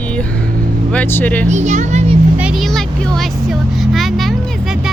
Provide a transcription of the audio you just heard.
І ввечері. И я маме подарила пёсю, а она мне.